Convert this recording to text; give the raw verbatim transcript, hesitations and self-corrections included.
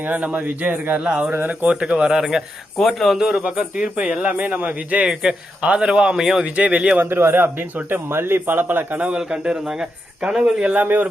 நம்ம விஜய் இருக்கார்ல, அவர் தானே கோர்ட்டுக்கு வராருங்க. கோர்ட்ல வந்து ஒரு பக்கம் தீர்ப்பு எல்லாமே நம்ம விஜய்க்கு ஆதரவா அமையும், விஜய் வெளியே வந்துருவாரு அப்படின்னு சொல்லிட்டு மல்லி பல பல கனவுகள் கண்டு இருந்தாங்க. கனவுகள் எல்லாமே ஒரு.